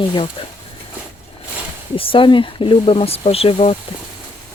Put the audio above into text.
Ніяк. І самі любимо споживати.